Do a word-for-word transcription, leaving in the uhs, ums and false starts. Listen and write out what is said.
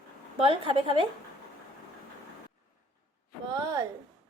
বল, খাবে খাবে বল।